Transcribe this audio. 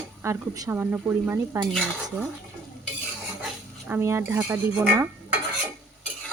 আর খুব সামান্য পরিমাণে পানি আছে। আমি আর ঢাকা দিব না।